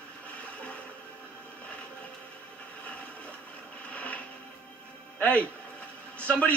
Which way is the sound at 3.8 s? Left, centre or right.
Left.